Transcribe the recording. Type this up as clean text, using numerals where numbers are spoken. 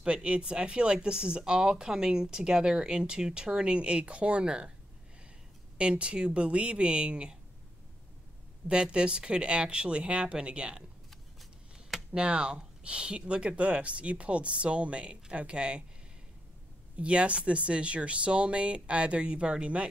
But I feel like this is all coming together into turning a corner, into believing that this could actually happen again. Now, look at this. You pulled soulmate, okay? Yes, this is your soulmate. Either you've already met